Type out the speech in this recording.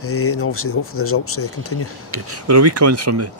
And obviously hopefully the results continue. Okay. We're a week on from the